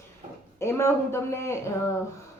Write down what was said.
એમાં હું તમને